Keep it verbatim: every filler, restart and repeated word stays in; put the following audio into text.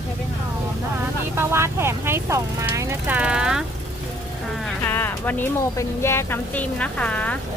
หอมนะคะพี่ประวาดแถมให้สองไม้นะจ๊ะ อ่าค่ะ วันนี้โมเป็นแยกน้ำจิ้มนะคะ